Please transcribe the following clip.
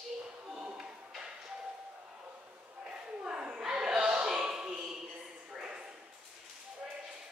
Why are you shaking? This is Gracie.